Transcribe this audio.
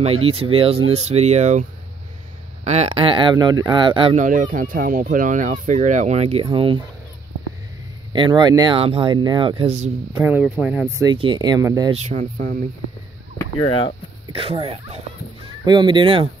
Made YouTube videos in this video. I have no idea what kind of time I'll put on it. I'll figure it out when I get home. And right now I'm hiding out because apparently we're playing hide and seek and my dad's trying to find me. You're out. Crap. What do you want me to do now?